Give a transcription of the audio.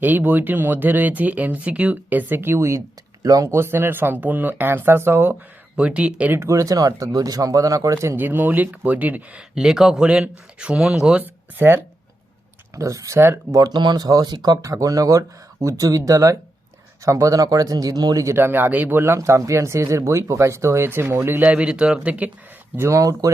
এই বইটির মধ্যে রয়েছে MCQ, SAQ with long কোশ্চেনের সম্পূর্ণ অ্যান্সার সহ। বইটি এডিট করেছেন, অর্থাৎ বইটি সম্পাদনা করেছেন জিৎ মৌলিক। বইটির লেখক হলেন সুমন ঘোষ স্যার। তো স্যার বর্তমান সহশিক্ষক, ঠাকুরনগর উচ্চ বিদ্যালয়। সম্পাদনা করেছেন জিৎ মৌলিক, যেটা আমি আগেই বললাম। চ্যাম্পিয়ন সিরিজের বই প্রকাশিত হয়েছে মৌলিক লাইব্রেরির তরফ থেকে। জুম আউট করে।